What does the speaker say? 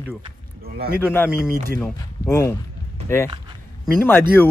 Nido na mi di no. Oh, eh. Mi nim adeɛ o.